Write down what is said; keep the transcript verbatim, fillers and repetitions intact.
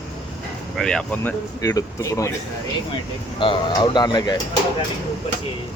മതി, അപ്പം ഒന്ന് എടുത്തുക്കണോ? एक मिनट, एक। ആ, അവിടെ. ऊपर से।